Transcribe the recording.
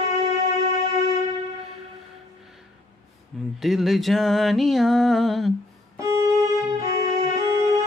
दिल जानिया.